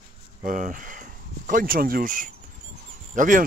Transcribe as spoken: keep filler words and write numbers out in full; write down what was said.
E, kończąc już, ja wiem,